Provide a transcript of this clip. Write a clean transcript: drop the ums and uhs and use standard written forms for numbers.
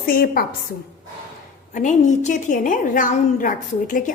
Shape આપશું અને નીચેથી એને રાઉન્ડ રાખશું, એટલે કે.